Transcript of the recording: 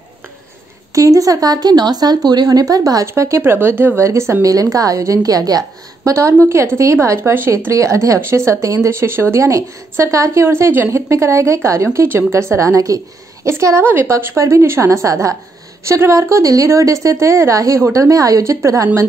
केंद्र सरकार के 9 साल पूरे होने पर भाजपा के प्रबुद्ध वर्ग सम्मेलन का आयोजन किया गया। बतौर मुख्य अतिथि भाजपा क्षेत्रीय अध्यक्ष सत्येंद्र सिसोदिया ने सरकार की ओर से जनहित में कराए गए कार्यों की जमकर सराहना की। इसके अलावा विपक्ष पर भी निशाना साधा। शुक्रवार को दिल्ली रोड स्थित राही होटल में आयोजित प्रधानमंत्री।